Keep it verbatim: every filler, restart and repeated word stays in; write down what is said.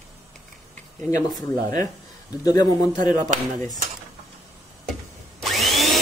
E andiamo a frullare, eh? Dobbiamo montare la panna adesso.